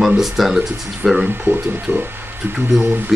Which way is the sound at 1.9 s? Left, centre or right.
Right.